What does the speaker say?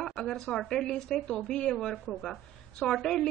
अगर sorted list है तो भी ये वर्क होगा। सॉर्टेड।